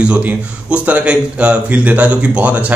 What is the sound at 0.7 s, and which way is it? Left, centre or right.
Speech, centre.